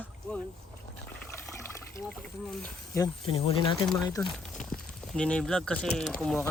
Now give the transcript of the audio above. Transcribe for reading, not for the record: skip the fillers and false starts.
Yun, tinihuli natin mga idol. Hindi na i-vlog kasi kumuha.